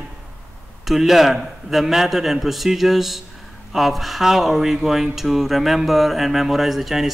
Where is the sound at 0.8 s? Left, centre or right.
Centre.